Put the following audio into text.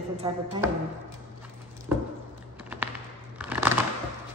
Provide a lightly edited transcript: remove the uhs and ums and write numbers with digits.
Different type of pain.